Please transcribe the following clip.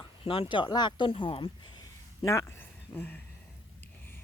หนอนเจาะรากต้นหอม นะ